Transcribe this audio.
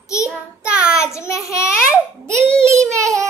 कि ताजमहल दिल्ली में है।